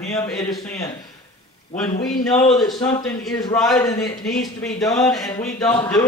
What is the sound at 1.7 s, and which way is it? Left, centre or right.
Speech, left.